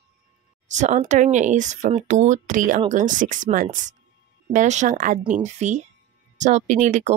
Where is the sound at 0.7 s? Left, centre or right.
Right.